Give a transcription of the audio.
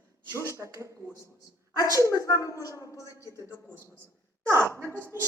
Що ж таке космос? А чим ми з вами можемо полетіти до космосу? Так, не поспішайте.